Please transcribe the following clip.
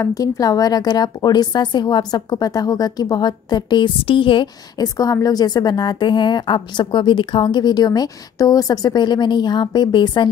Pumpkin flower अगर आप उड़ीसा से हो आप सबको पता होगा कि बहुत टेस्टी है। इसको हम लोग जैसे बनाते हैं आप सबको अभी दिखाऊंगी वीडियो में। तो सबसे पहले मैंने यहाँ पे बेसन।